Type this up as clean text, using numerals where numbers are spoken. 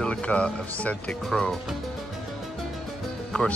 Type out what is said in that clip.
Basilica of Sainte-Croix. Of course,